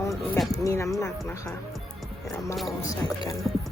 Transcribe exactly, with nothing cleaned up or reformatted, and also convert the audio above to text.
แบบมีน้ำหนักนะคะ เดี๋ยวเรามาลองใส่กัน